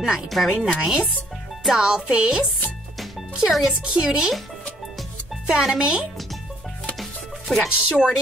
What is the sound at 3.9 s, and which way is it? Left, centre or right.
Speech, centre.